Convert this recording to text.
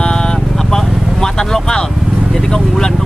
Apa, muatan lokal. Jadi keunggulan.